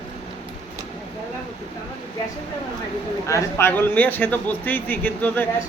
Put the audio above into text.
আরে পাগল মেয়ে, সে তো বুঝতেইছি, কিন্তু।